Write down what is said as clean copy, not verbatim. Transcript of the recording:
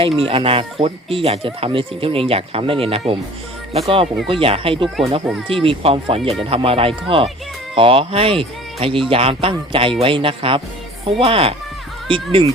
มีอนาคตที่อยากจะทำในสิ่งที่ตัวเองอยากทำได้เลยนะผม แล้วก็ผมก็อยากให้ทุกคนนะผมที่มีความฝันอยากจะทำอะไรก็ขอให้พยายามตั้งใจไว้นะครับ เพราะว่า อีกหนึ่ง